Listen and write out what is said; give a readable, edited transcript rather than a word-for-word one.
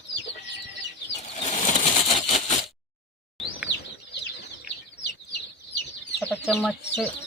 आता चम्मच से।